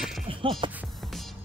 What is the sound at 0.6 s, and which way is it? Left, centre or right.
Music, right.